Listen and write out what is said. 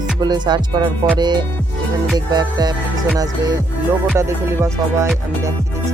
বলে সার্চ করার পরে এখানে দেখবা একটা অ্যাপ্লিকেশন আসবে। লোগোটা দেখে নিবা সবাই, আমি দেখিয়ে দিচ্ছি।